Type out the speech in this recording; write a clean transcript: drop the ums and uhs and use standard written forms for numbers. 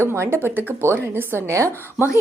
மண்டபத்துக்கு போறேன்னு சொன்ன மகி.